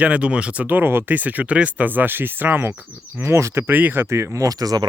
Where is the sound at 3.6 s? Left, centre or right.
Right.